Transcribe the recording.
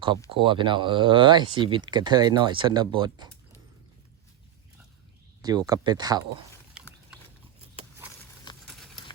ครอบครัวพี่น้องเอ้ย ชีวิตกะเทยน้อยชนบท อยู่กับแม่เฒ่า